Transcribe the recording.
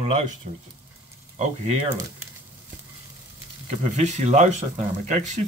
Luistert. Ook heerlijk. Ik heb een vis die luistert naar me. Kijk, ziet.